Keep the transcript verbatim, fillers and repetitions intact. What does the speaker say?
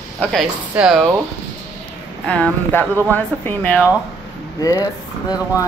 Okay, so um, that little one is a female. This little one.